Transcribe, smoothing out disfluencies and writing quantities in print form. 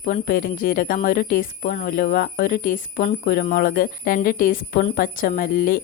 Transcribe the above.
പെരുംജീരകം, 1 ടീസ്പൂൺ ഉലുവ, 1 ടീസ്പൂൺ കുരുമുളക്, 2 ടീസ്പൂൺ പച്ചമല്ലി.